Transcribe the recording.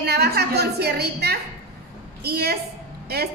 Navaja con sierrita y es